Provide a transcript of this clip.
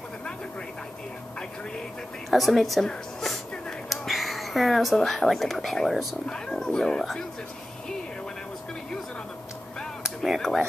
I also made some, and I like the propellers on the wheel. America.